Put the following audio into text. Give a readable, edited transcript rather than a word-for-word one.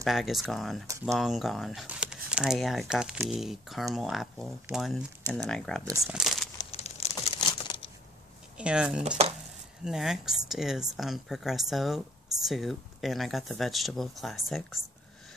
Bag is gone, long gone. I got the caramel apple one, and then I grabbed this one. And next is Progresso soup, and I got the vegetable classics.